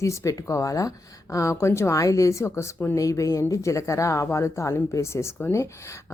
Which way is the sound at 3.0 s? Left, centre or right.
Left.